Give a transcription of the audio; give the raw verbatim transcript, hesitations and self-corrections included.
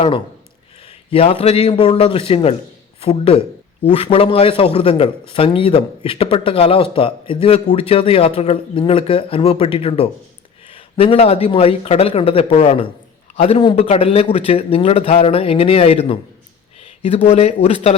ആണോ? യാത്ര ചെയ്യുമ്പോഴുള്ള ദൃശ്യങ്ങൾ, ഫുഡ്, ഊഷ്മളമായ സൗഹൃദങ്ങൾ, സംഗീതം, ഇഷ്ടപ്പെട്ട കാലാവസ്ഥ എന്നിവ കൂടിച്ചേർന്ന യാത്രകൾ നിങ്ങൾക്ക് അനുഭവപ്പെട്ടിട്ടുണ്ടോ? നിങ്ങൾ ആദ്യമായി കടൽ കണ്ടത് എപ്പോഴാണ്? അതിനു മുമ്പ് കടലിനെക്കുറിച്ച് നിങ്ങളുടെ ധാരണ എങ്ങനെയായിരുന്നു? ഇതുപോലെ ഒരു സ്ഥലത്ത്.